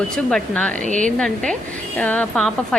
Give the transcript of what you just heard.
But నా ఏంటంటే పాప 5.